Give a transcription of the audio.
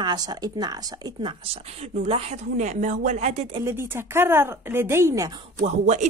12 12 12. نلاحظ هنا ما هو العدد الذي تكرر لدينا وهو.